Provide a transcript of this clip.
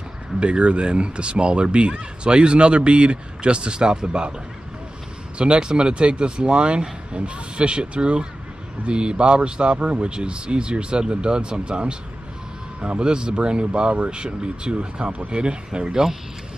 bigger than the smaller bead. So I use another bead just to stop the bobber. So next I'm going to take this line and fish it through the bobber stopper, which is easier said than done sometimes. But this is a brand new bobber. It shouldn't be too complicated. There we go.